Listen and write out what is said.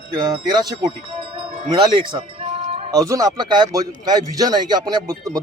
1300 कोटी मिळाले एकसाथ. अजून आपलं काय व्हिजन आहे की आपण या?